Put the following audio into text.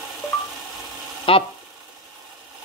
Up.